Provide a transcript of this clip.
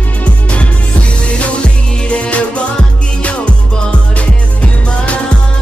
Sweet little lady, rocking your body, feel my.